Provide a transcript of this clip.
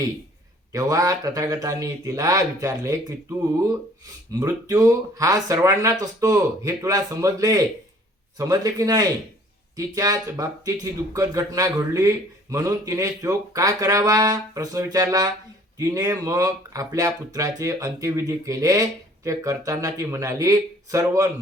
तेव्हा तथागतांनी तिला विचारले की तू मृत्यू हा सर्वांनाच असतो हे तुला समजले समजले की नाही? तिच्याच बाबतीत ही दुःखद घटना घडली म्हणून तिने शोक का करावा प्रश्न विचारला. तिने मग आपल्या पुत्राचे अंत्यविधी केले. ते करताना ती म्हणाली, सर्व.